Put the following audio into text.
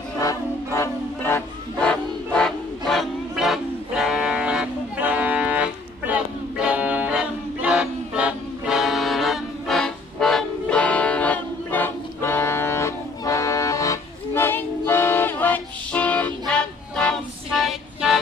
Není lepší na tom světě.